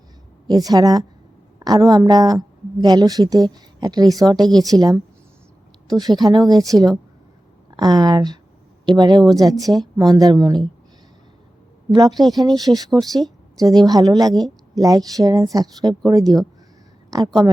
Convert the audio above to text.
এছাড়া আরও আমরা গেল শীতে একটা রিসর্টে গেছিলাম, তো সেখানেও গেছিলো। আর এবারে ও যাচ্ছে মন্দারমণি। ব্লগটা এখানেই শেষ করছি। যদি ভালো লাগে like, share and subscribe করে দিও আর কমেন্ট।